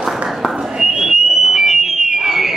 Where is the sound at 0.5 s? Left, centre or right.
Centre.